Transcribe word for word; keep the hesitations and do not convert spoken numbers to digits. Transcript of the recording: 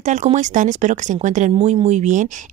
¿Qué tal? ¿Cómo están? Espero que se encuentren muy muy bien.